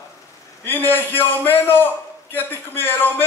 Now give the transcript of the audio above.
Είναι εγγυωμένο και τεκμηριωμένο.